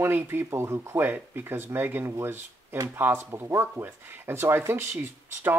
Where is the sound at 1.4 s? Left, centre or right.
Right.